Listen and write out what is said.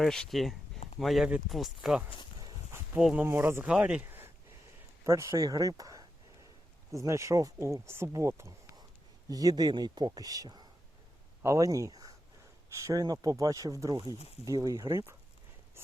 Нарешті моя відпустка в повному розгарі. Перший гриб знайшов у суботу. Єдиний поки що. Але ні. Щойно побачив другий білий гриб.